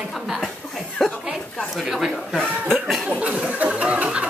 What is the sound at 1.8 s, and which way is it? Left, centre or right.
Speech, centre.